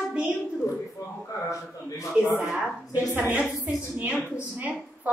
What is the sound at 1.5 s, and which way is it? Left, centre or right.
Speech, left.